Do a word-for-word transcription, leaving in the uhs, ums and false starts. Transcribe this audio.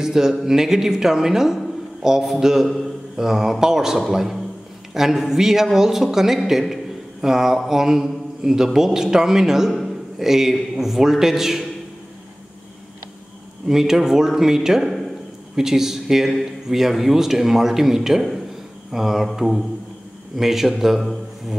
The negative terminal of the uh, power supply, and we have also connected uh, on the both terminal a voltage meter, voltmeter, which is here. We have used a multimeter uh, to measure the